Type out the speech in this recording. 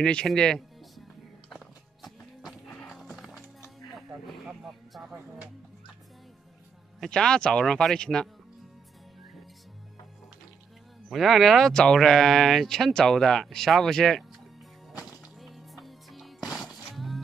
的钱的。家早上发的钱了。我讲的他早上签早的，下午些。